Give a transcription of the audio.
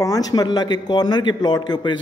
5 मरला के कॉर्नर के प्लॉट के ऊपर।